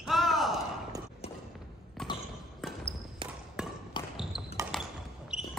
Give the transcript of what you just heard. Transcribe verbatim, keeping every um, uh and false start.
하!